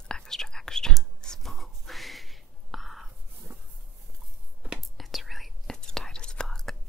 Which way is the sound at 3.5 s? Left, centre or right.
Right.